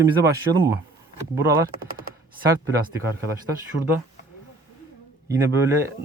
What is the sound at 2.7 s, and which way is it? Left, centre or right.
Speech, centre.